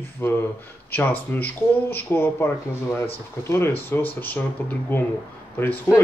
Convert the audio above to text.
В частную школу, школа-парк называется, в которой все совершенно по-другому происходит.